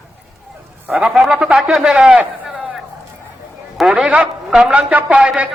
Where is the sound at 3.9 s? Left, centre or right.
Centre.